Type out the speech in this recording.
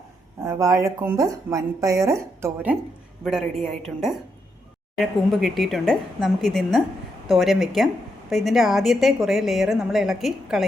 വാഴക്കൂമ്പ് വൻപയർ തോരൻ ഇവിടെ റെഡിയായിട്ടുണ്ട്. വാഴക്കൂമ്പ് കിട്ടിയിട്ടുണ്ട്. നമുക്കിതിന്ന് തോരൻ വെക്കാം. അപ്പോൾ ഇതിന്റെ ആദ്യത്തെ കുറേ ലെയർ നമ്മൾ ഇളക്കി.